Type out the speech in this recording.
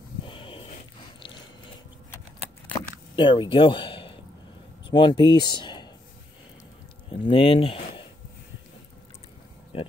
There we go. It's one piece. And then got